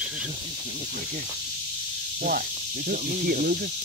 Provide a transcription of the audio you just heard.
Look right there. What? You see it moving?